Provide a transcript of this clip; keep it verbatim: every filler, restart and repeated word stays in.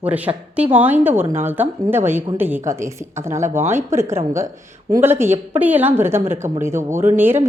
ஒரு சக்தி வாய்ந்த ஒரு நாள் தான் இந்த வைகுண்ட ஏகாதேசி. அதனால் வாய்ப்பு இருக்கிறவங்க உங்களுக்கு எப்படியெல்லாம் விரதம் இருக்க முடியுதோ ஒரு நேரம்.